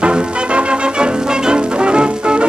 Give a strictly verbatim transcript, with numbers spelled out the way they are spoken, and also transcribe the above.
(no speech)